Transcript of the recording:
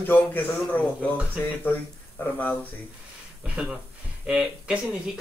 John, que soy un Robocop, sí, estoy armado, sí. Bueno, ¿qué significa?